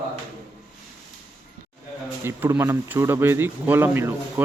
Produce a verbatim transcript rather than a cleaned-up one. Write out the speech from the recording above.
ఇప్పుడు మనం చూడబోయేది కోళ్ళ మిల్లు.